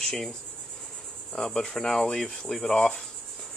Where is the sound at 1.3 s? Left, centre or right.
Centre.